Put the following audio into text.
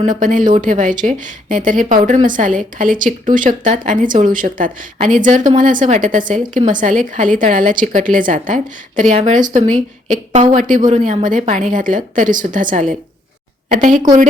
पूर्णपणे लो ठेवायचे, नाहीतर हे पावडर मसाले खाली चिकटू शकतात आणि जळू शकतात. आणि जर तुम्हाला असं वाटत असेल की मसाले खाली तळाला चिकटले जात आहेत, तर यावेळेस तुम्ही एक पाव वाटी भरून यामध्ये पाणी घातलं तरीसुद्धा चालेल. आता हे कोरडे